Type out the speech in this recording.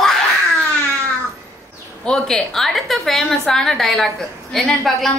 Okay, அடுத்த ஃபேமஸான dialogue என்னன்னு பார்க்கலாமா?